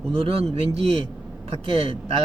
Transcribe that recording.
오늘은 왠지 밖에 나가.